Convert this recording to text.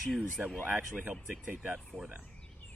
Shoes that will actually help dictate that for them.